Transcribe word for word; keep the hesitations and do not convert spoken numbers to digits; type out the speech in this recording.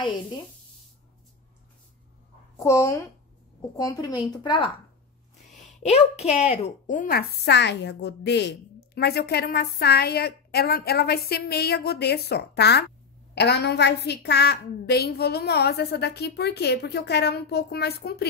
Ele com o comprimento pra lá. Eu quero uma saia godê, mas eu quero uma saia, ela, ela vai ser meia godê só, tá? Ela não vai ficar bem volumosa essa daqui, por quê? Porque eu quero ela um pouco mais comprida.